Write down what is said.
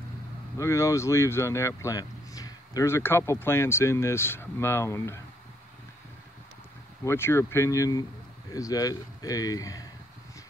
Look at those leaves on that plant. There's a couple plants in this mound. What's your opinion? Is that a